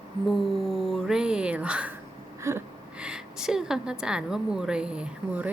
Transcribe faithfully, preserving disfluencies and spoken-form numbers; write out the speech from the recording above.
มูเร่เหรอ ชื่อเขาน่าจะอ่านว่ามูเร มูเร